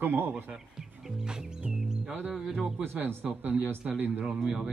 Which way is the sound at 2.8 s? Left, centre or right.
Right.